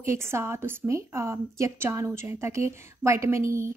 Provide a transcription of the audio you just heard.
एक साथ उसमें यकजान हो जाएं, ताकि विटामिन ई।